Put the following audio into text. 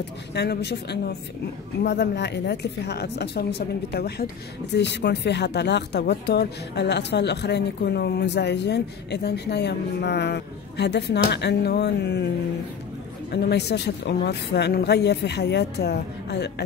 لأنه بشوف أنه في معظم العائلات اللي فيها أطفال مصابين بالتوحد يكون فيها طلاق، توتر، الأطفال الآخرين يكونوا منزعجين. إذا حنايا هدفنا أنه ما يصيرش هاد الأمور، أنه نغير في حياة.